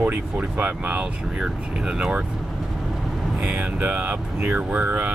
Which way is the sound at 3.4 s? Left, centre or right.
Centre.